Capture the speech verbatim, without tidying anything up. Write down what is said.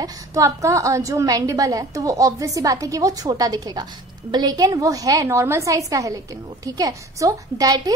तो आपका जो मैंडिबल है तो वो ऑब्वियस सी बात है कि वो छोटा दिखेगा, लेकिन वो है नॉर्मल साइज का है, लेकिन वो ठीक है। So that.